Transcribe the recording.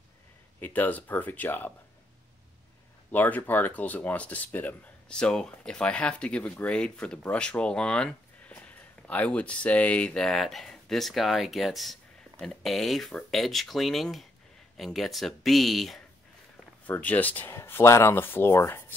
It does a perfect job. Larger particles, it wants to spit them. So if I have to give a grade for the Brushroll On, I would say that this guy gets an A for edge cleaning and gets a B for just flat on the floor.